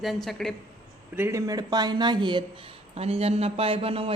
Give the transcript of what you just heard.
ज्यांच्याकडे रेडीमेड पाय नाही आहेत आणि ज्यांना पाय बनवायचे.